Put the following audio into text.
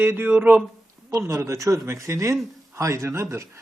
Ediyorum. Bunları da çözmek senin hayrınadır.